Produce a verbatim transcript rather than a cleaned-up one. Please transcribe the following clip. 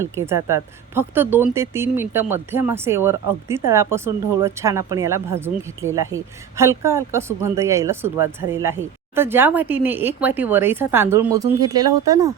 हलके जातात. फक्त दोन ते तीन मिनटं मध्यम आसेवर अगदी तळापासून ढवळत छान आपण याला भाजून घेतलेला आहे. हलका हलका सुगंध यायला सुरुवात झालेला आहे. आता ज्या वाटीने एक वाटी वरईचा तांदूळ मोजून घेतलेला होता ना.